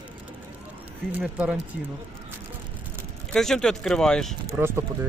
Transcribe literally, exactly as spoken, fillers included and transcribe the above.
Фільми Тарантіно. Зачем ти відкриваєш? Просто подивитися.